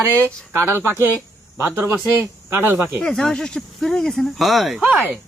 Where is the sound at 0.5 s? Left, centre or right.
Right.